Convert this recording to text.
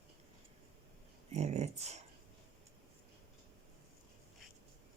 Evet.